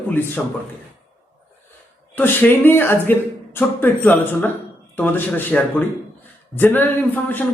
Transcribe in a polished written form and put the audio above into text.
Police সম্পর্কে। তো সেই নিয়ে আজকের ছোট্ট একটু আলোচনা তোমাদের সাথে শেয়ার করি। General information.